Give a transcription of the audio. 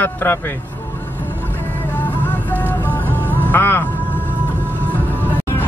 यात्रा पे। हाँ।